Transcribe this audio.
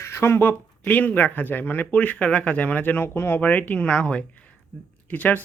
সম্ভব ক্লিন রাখা যায়, মানে পরিষ্কার রাখা যায়, মানে যেন কোনো ওভাররাইটিং না হয়। টিচার্স।